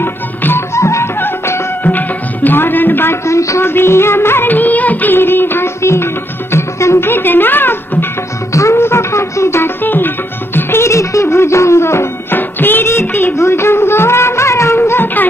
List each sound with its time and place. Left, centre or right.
0.0 s music: left
0.7 s music: left
1.9 s music: left
3.3 s speech: left
3.6 s music of bollywood: left
6.5 s music: left
8.5 s music: left
9.8 s music: left
12.4 s music: left